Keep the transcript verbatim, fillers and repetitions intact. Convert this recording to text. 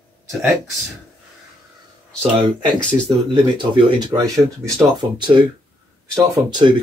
To x. So x is the limit of your integration. We start from two. We start from two.